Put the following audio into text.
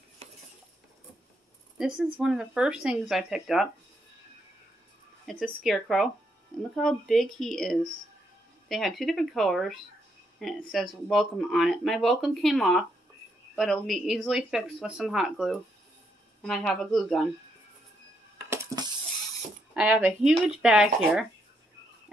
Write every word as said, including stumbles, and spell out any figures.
This is one of the first things I picked up. It's a scarecrow. And look how big he is. They had two different colors, and it says welcome on it. My welcome came off, but it'll be easily fixed with some hot glue. And I have a glue gun. I have a huge bag here.